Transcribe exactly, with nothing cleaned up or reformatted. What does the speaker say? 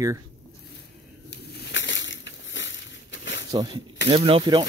Here. So you never know if you don't.